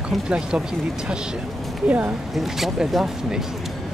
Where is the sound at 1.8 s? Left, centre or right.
Right.